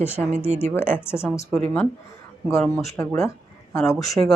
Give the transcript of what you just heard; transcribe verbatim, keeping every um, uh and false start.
শেষে আমি দিয়ে দিব এক চা চামচ পরিমাণ গরম মশলা গুঁড়া। আর অবশ্যই।